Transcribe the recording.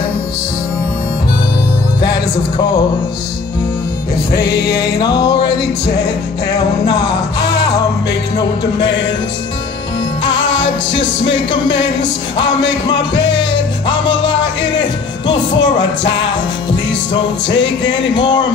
That is, of course, if they ain't already dead. Hell nah, I make no demands. I just make amends. I make my bed. I'ma lie in it before I die. Please don't take any more.